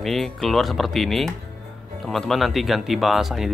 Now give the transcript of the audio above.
Ini keluar seperti ini. Teman-teman nanti ganti bahasanya.